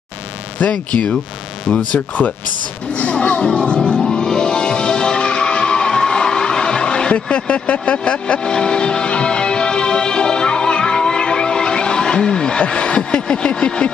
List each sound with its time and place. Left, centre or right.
0.7 s speech: left
3.0 s music: left